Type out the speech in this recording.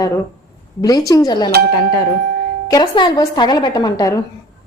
Bleaching జల్లని ఒకటి అంటారు, కిరసనాయిలు పోసి తగలబెట్టమంటారు.